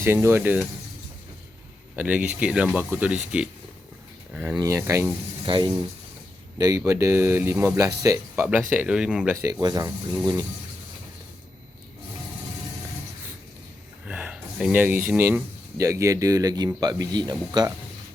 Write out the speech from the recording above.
Sen tu ada lagi sikit dalam bakul tu, ada sikit. Ha, ni yang kain daripada 15 set, 14 set dari 15 set aku pasang minggu ni. Hari ni hari Senin, sekejap lagi ada lagi 4 biji nak buka.